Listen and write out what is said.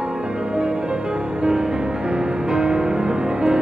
(no speech)